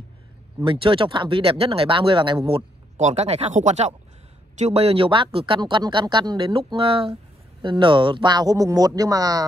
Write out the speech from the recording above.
Mình chơi trong phạm vi đẹp nhất là ngày 30 và ngày mùng 1, còn các ngày khác không quan trọng. Chứ bây giờ nhiều bác cứ căn căn căn căn đến lúc nở vào hôm mùng 1 nhưng mà.